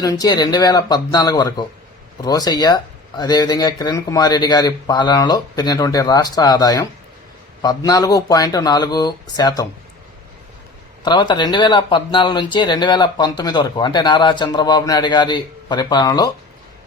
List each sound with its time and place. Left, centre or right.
0.0 s speech: centre
11.0 s speech: centre